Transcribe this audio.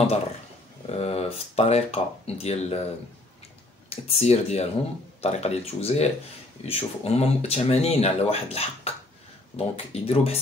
النظر في الطريقة ديال التسيير ديالهم، الطريقة ديال التوزيع، يشوفوا هما مؤتمنين على واحد الحق، donc يديروا بحساب.